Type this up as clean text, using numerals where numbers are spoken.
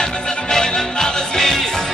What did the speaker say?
זענען פועל'ן אלעס גוטס.